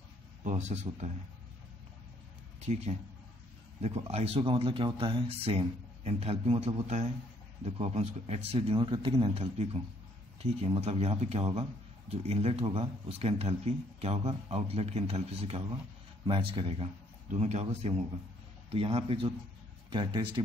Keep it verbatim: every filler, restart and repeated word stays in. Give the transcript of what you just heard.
Process होता है, ठीक है। देखो आइसो का मतलब क्या होता है, सेम। एंथैल्पी मतलब होता है, देखो अपन उसको एच से डिनोट करते हैं कि एंथैल्पी को, ठीक है। मतलब यहाँ पे क्या होगा, जो इनलेट होगा उसका एंथैल्पी क्या होगा, आउटलेट के एंथैल्पी से क्या होगा, मैच करेगा, दोनों क्या होगा, सेम होगा। तो यहाँ पे जो कैरेक्टरिस्टिक।